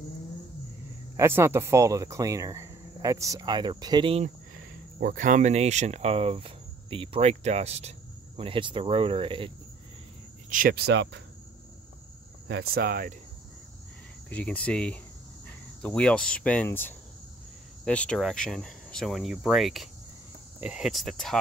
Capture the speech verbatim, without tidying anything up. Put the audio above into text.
That's not the fault of the cleaner. That's either pitting or combination of the brake dust. When it hits the rotor, it, it chips up that side. 'Cause you can see the wheel spins this direction, so when you brake, it hits the top.